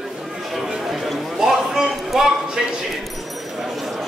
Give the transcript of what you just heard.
Mazlum Bahçeci.